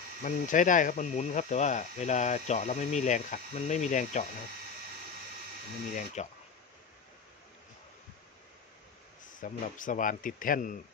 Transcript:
มันใช้ได้ครับมันหมุนครับแต่ว่าเวลาเจาะแล้วไม่มีแรงขัดมันไม่มีแรงเจาะนะครับ ไม่มีแรงเจาะ สำหรับสว่านติดแท่น